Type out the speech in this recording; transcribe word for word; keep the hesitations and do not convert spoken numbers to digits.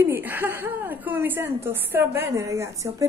Quindi, ah, come mi sento? Stra bene ragazzi, ho appena